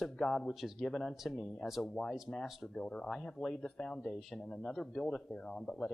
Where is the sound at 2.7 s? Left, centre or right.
Centre.